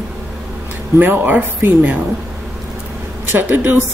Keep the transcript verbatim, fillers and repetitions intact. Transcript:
Male or female. Chuck the deuce.